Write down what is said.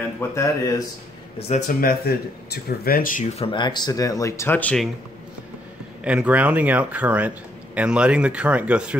And what that is, is that's a method to prevent you from accidentally touching and grounding out current and letting the current go through.